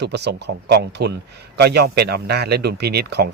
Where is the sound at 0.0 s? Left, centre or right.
Right.